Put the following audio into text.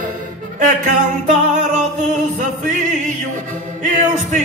A cantar ao desafio, eu.